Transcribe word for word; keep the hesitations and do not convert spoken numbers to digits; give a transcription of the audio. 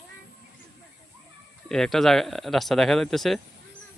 এই একটা জায়গা রাস্তা দেখা যাইতেছে।